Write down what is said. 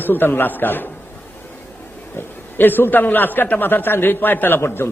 সুলতানুল আসকার। এই সুলতানুল আসকারটা মাথার চাঁদ হয়ে পায়ের তলা পর্যন্ত।